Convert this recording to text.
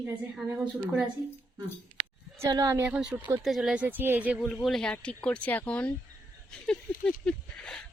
ঠিক আছে, আমি এখন শ্যুট করে আছি। চলো, আমি এখন শ্যুট করতে চলে এসেছি। এই যে বুলবুল হেয়ার ঠিক করছে এখন।